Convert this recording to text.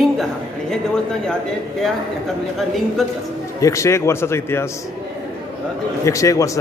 Link आहा आनी हें देवस्थान जें आहा तें त्या हेका लिंकच आसा. 101 वर्साचो इतिहास, 101 वर्सां.